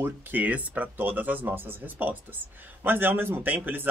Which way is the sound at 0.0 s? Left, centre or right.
Right.